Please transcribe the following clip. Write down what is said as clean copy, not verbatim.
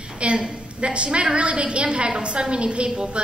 And that she made a really big impact on so many people.